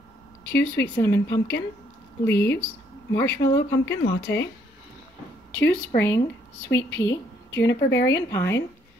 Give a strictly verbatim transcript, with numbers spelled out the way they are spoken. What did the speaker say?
Two sweet cinnamon pumpkin, leaves, marshmallow pumpkin latte, two spring, sweet pea, juniper berry and pine.